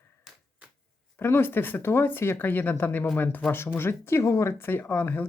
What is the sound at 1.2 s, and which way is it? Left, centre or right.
Speech, left.